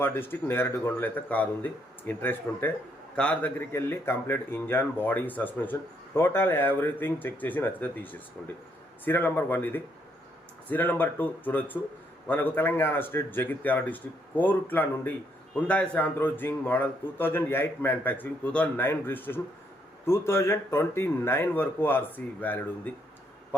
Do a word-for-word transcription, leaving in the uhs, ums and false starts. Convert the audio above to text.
District నేరడిగొండలో అయితే car ఉంది. Interest ఉంటే కార్ దగ్గరికి వెళ్ళి complete engine, body, suspension, total everything check చేసి నచ్చితే తీసేసుకోండి. Serial number one ఇది. Serial number two చూడొచ్చు. మనకు తెలంగాణ స్టేట్ జగిత్యాల డిస్టిక్ కోరుట్ల నుండి Hyundai Santro Xing model two thousand eight manufacturing, two thousand nine registration, two thousand twenty nine వరకు RC valid ఉంది.